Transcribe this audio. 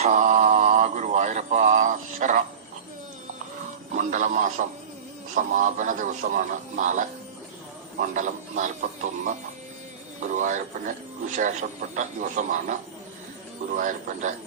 ഗുരുവായൂരപ്പ ശരണം. മണ്ഡലമാസം സമാപന ദിവസമാണ് നാളെ. മണ്ഡലം 41 ഗുരുവായൂരപ്പന് വിശേഷപ്പെട്ട ദിവസമാണ്. ഗുരുവായൂരപ്പന്റെ.